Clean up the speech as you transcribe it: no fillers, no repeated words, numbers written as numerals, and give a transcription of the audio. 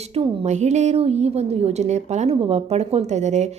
ಎಷ್ಟು ಮಹಿಳೆಯರು ಈ ಒಂದು ಯೋಜನೆ ಫಲಾನುಭವ ಪಡ್ಕೊತಾ ಇದ್ದಾರೆ.